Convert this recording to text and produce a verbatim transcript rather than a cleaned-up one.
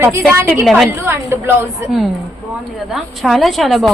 Perfect eleven. పల్లు and blouse బాగుంది కదా? చాలా చాలా.